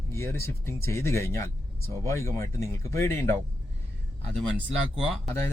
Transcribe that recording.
Gear shifting ചെയ്ത് കഴിഞ്ഞാൽ സ്വാഭാവികമായിട്ട് നിങ്ങൾക്ക് പേടിയുണ്ടാവും. അത് മനസ്സിലാക്കുക. അതായത്